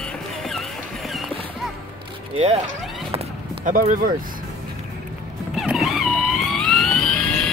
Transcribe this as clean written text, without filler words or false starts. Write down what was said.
Yeah. How about reverse?